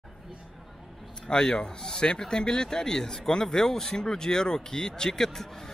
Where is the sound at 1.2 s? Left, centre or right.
Centre.